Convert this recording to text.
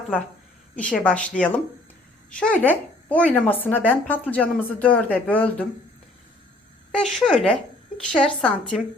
İşe başlayalım. Şöyle boylamasına ben patlıcanımızı dörde böldüm. Ve şöyle ikişer santim.